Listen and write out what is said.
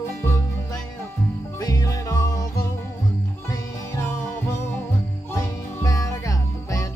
Blues and I'm feeling awful, mean awful, mean bad. I got the banjo.